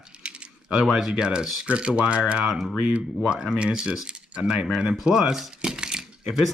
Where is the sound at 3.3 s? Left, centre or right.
Centre.